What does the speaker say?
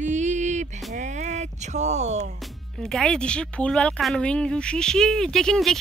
Guys, this is full wall canoeing. You see, देखें।